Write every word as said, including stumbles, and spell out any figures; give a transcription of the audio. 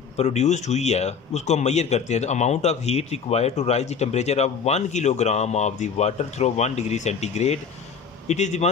Produced हुई है उसको हम measure करते हैं। तो amount of heat required to raise the temperature of one kilogram of the water through one degree centigrade, it is the.